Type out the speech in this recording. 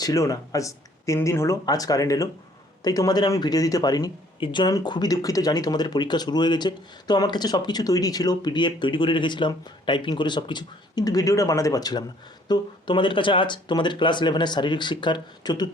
ছিল না, আজ 3 দিন হলো, আজ কারেন্ট এলো, তাই তোমাদের আমি ভিডিও দিতে পারিনি। এর জন্য আমি খুবই দুঃখিত। জানি তোমাদের পরীক্ষা শুরু হয়ে গেছে, তো আমার কাছে সব কিছু তৈরি ছিল, পিডিএফ তৈরি করে রেখেছিলাম, টাইপিং করে সব কিছু, কিন্তু ভিডিওটা বানাতে পারছিলাম না। তো তোমাদের কাছে আজ তোমাদের ক্লাস 11-এর শারীরিক শিক্ষার চতুর্থ।